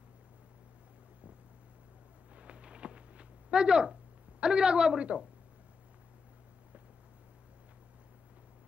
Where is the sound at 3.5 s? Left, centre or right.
Right.